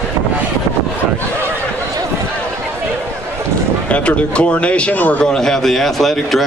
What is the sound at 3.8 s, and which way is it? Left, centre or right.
A man's voice, centre.